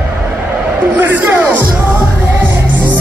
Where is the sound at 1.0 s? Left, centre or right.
Right.